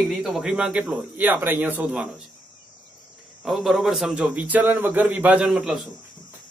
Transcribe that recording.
Degree, તો વક્રીભવનાંક કેટલો એ આપણે અહીંયા શોધવાનો છે. હવે બરોબર સમજો, વિચલન વગર વિભાજન મતલબ શું?